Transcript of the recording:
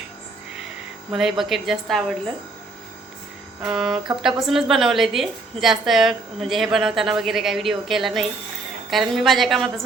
मला हे बकेट जास्त आवडलं. खपटापासूनच बनवलं आहे ती. जास्त म्हणजे हे बनवताना वगैरे काही व्हिडिओ केला नाही, कारण मी माझ्या कामातच.